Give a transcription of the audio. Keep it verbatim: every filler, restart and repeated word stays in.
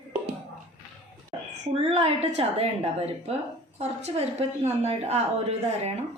ഫുള്ളായിട്ട് ചതയണ്ട പരിപ്പ്, കുറച്ച് പരിപ്പ് നന്നായിട്ട് ആ ഓരോ ഇത് അരയണം.